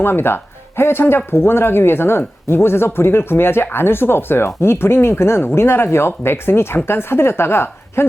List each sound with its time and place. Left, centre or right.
0.0 s speech: left